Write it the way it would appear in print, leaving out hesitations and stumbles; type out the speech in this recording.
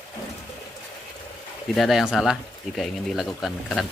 Tidak ada yang salah jika ingin dilakukan.